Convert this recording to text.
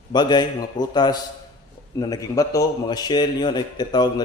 Bagay, mga prutas na naging bato, mga shell, yun ay tinatawag na.